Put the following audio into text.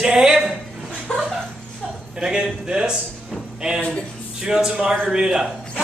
Dave, can I get this? And she wants a margarita.